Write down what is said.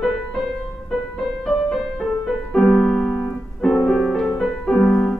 (no speech)